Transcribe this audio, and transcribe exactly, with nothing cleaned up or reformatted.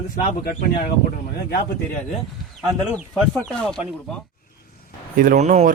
Slab cut பண்ணி அழகாக போட்டுருக்க மாதிரி கேப்பு தெரியாது. அந்த அளவுக்கு பர்ஃபெக்டாக நம்ம பண்ணி கொடுப்போம். இதில் இன்னும்.